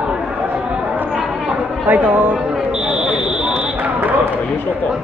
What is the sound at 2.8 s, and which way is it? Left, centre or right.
Fire alarm, right.